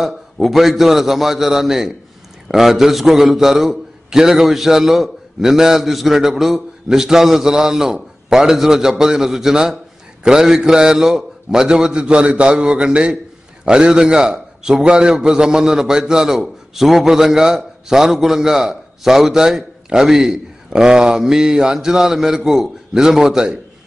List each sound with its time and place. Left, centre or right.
0.0 s a man's voice: centre